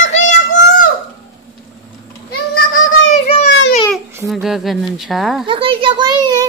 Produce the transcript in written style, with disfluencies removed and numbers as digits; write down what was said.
Nakita ko! Yung nakakain siya, Mami. Nagaganon siya? Nakita ko yun.